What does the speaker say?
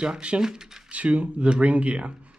Introduction to the ring gear.